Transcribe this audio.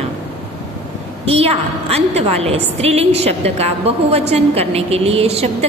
इया अंत वाले स्त्रीलिंग शब्द का बहुवचन करने के लिए शब्द।